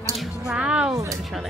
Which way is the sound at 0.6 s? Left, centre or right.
Centre.